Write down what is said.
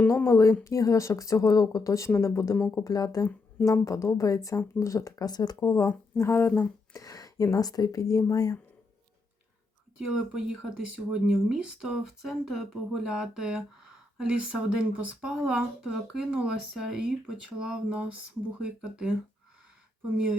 Економили, іграшок цього року точно не будемо купляти. Нам подобається, дуже така святкова, гарна і настрій підіймає. Хотіли поїхати сьогодні в місто, в центр погуляти. Аліса вдень поспала, прокинулася і почала в нас бугикати по мірі.